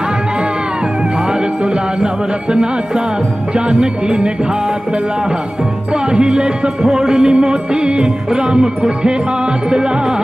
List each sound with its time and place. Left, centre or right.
1.3 s music: right
5.9 s music: right